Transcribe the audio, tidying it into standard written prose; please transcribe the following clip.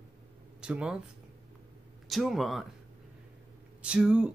2 months? 2 months. 2.